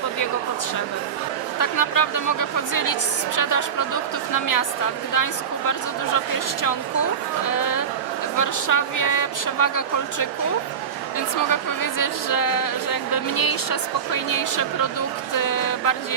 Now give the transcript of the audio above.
Pod jego potrzeby. Tak naprawdę mogę podzielić sprzedaż produktów na miasta. W Gdańsku bardzo dużo pierścionków, w Warszawie przewaga kolczyków, więc mogę powiedzieć, że jakby mniejsze, spokojniejsze produkty, bardziej